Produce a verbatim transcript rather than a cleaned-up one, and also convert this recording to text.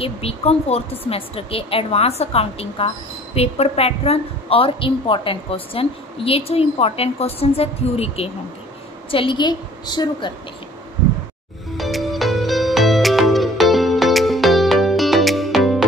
BCom fourth semester के advance accounting का paper pattern और इम्पोर्टेंट क्वेश्चन। ये जो इम्पोर्टेंट क्वेश्चन है थ्योरी के होंगे। चलिए शुरू करते हैं।